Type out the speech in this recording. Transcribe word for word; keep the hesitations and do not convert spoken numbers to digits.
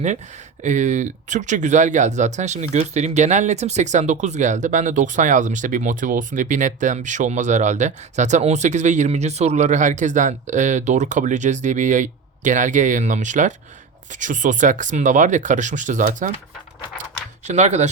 E, Türkçe güzel geldi zaten. Şimdi göstereyim. Genel netim seksen dokuz geldi. Ben de doksan yazdım işte bir motive olsun diye. Bir netten bir şey olmaz herhalde. Zaten on sekiz ve yirminci soruları herkesten e, doğru kabul edeceğiz diye bir yay- genelge yayınlamışlar. Şu sosyal kısmında var ya, karışmıştı zaten. Şimdi arkadaşlar.